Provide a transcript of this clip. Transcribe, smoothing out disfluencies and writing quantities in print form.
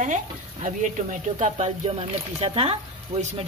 है। अब ये टोमेटो का पल्प जो हमने पीसा था वो इसमें।